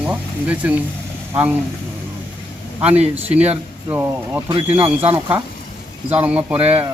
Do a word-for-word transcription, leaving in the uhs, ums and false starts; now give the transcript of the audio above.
Hingke chwng ang ani senior authority no ang janokha, janokma pore.